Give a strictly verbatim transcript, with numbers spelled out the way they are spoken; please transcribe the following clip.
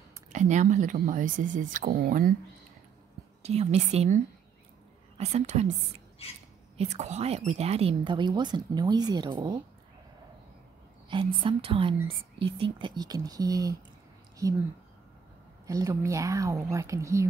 And now my little Moses is gone. Gee, I miss him. I sometimes, it's quiet without him, though he wasn't noisy at all. And sometimes you think that you can hear him, a little meow, or I can hear